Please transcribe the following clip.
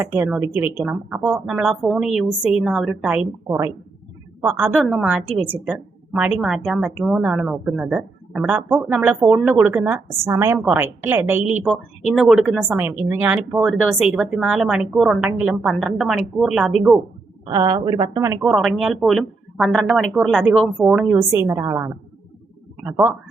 ഒക്കെ ഒന്ന് ഒതുക്കി വെക്കണം. അപ്പോൾ നമ്മൾ ആ ഫോൺ യൂസ് ചെയ്യുന്ന ആ ഒരു ടൈം കുറയും. അപ്പോൾ അതൊന്ന് മാറ്റി വെച്ചിട്ട് മടി മാറ്റാൻ പറ്റുമോ എന്നാണ് നോക്കുന്നത്. അപ്പോൾ നമ്മൾ ഫോണിന് കൊടുക്കുന്ന സമയം കുറയും അല്ലേ? ഡെയിലി ഇപ്പോൾ ഇന്ന് കൊടുക്കുന്ന സമയം, ഇന്ന് ഞാനിപ്പോൾ ഒരു ദിവസം 24 മണിക്കൂറുണ്ടെങ്കിലും 12 മണിക്കൂറിലധികവും, ഒരു 10 മണിക്കൂർ ഉറങ്ങിയാൽ പോലും 12 മണിക്കൂറിലധികവും ഫോൺ യൂസ് ചെയ്യുന്ന ഒരാളാണ്. അപ്പോൾ.